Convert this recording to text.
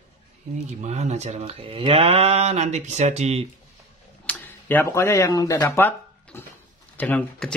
Ini gimana cara pakai? Ya, nanti bisa di, ya pokoknya yang tidak dapat jangan kecewa.